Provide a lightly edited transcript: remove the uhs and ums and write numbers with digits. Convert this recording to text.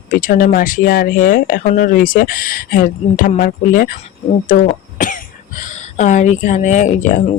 পিছনে মাসি আর হে এখনো রয়েছে ঠাম্মার কুলে। তো আর এখানে।